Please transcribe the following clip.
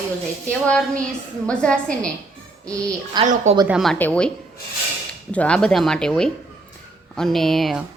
જાય. તહેવારની મજા છે ને એ આ લોકો બધા માટે હોય, જો આ બધા માટે હોય. અને.